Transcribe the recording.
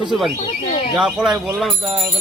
শ্বশুর বাড়িতে। যাওয়ার পরে আমি বললাম।